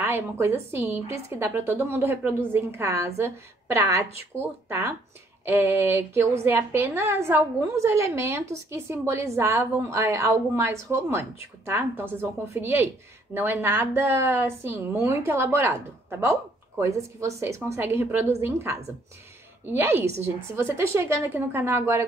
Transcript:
É uma coisa simples que dá pra todo mundo reproduzir em casa, prático, tá? Que eu usei apenas alguns elementos que simbolizavam algo mais romântico, tá? Então, vocês vão conferir aí. Não é nada, assim, muito elaborado, tá bom? Coisas que vocês conseguem reproduzir em casa. E é isso, gente. Se você tá chegando aqui no canal agora,